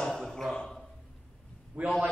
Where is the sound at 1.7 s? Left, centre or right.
Right.